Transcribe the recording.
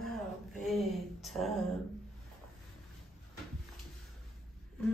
Wow, big tub.